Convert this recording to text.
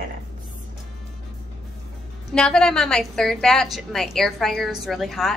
Now that I'm on my third batch, my air fryer is really hot.